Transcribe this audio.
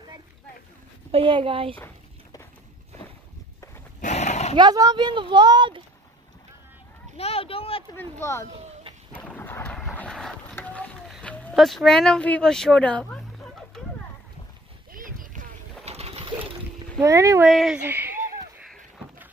But yeah, guys. You guys want to be in the vlog? No, don't let them in the vlog. Those random people showed up. But anyways.